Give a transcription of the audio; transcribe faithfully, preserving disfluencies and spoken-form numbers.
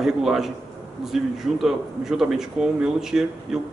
Regulagem, inclusive junta, juntamente com o meu luthier, eu.